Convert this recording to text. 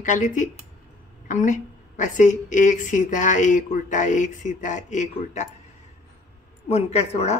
निकाली थी हमने, वैसे ही एक सीधा एक उल्टा एक सीधा एक उल्टा बुनकर थोड़ा।